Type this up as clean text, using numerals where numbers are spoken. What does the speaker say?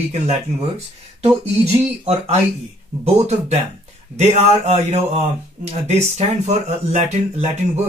And Latin words. तो EG और IE, both of them, they are they stand for Latin.